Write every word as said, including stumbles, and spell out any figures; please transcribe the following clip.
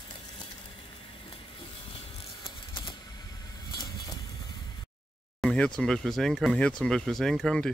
Hier zum Beispiel sehen kann, hier zum Beispiel sehen kann, die